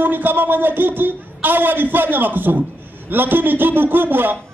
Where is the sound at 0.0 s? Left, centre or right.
Right.